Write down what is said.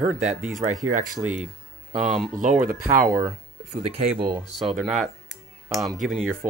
Heard that these right here actually lower the power through the cable, so they're not giving you your full.